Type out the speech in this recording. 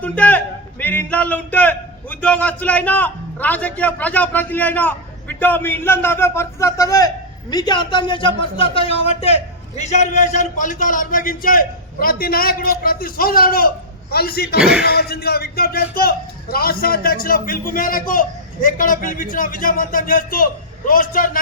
ఉంటే మీరు ఇండ్లలో ఉంటే ఉద్యోగస్తులైనా రాజకీయ ప్రజాప్రతినిధులైనా బిడ్డ మీ ఇళ్ళని తవ్వే పరిస్థితి వస్తుంది, మీకే అంతం చేసే పరిస్థితి వస్తుంది. కాబట్టి రిజర్వేషన్ ఫలితాలు అర్వగించే ప్రతి నాయకుడు ప్రతి సోదరుడు కలిసి రావాల్సిందిగా విజ్ఞప్తి చేస్తూ రాష్ట్ర అధ్యక్షుల పిలుపు మేరకు ఎక్కడ పిలిపించిన విజయవంతం చేస్తూ రోస్టర్.